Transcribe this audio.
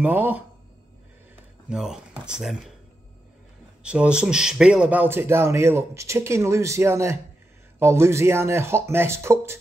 More? No, that's them. So there's some spiel about it down here. Look, chicken Louisiana or Louisiana hot mess cooked.